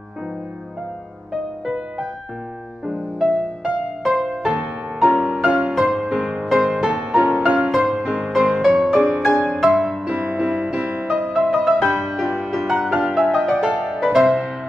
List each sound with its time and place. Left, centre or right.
2.9 s music: centre
5.0 s music: right
5.4 s music: centre
7.7 s music: centre
11.5 s music: centre